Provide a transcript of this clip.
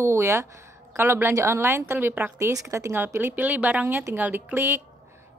Ya. Kalau belanja online itu lebih praktis, kita tinggal pilih-pilih barangnya, tinggal diklik.